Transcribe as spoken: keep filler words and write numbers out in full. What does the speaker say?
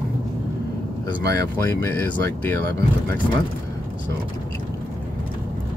Because my appointment is like the eleventh of next month. So.